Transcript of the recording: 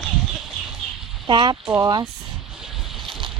Tapos,